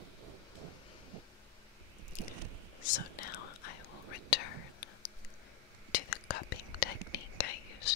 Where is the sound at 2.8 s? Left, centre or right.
Left.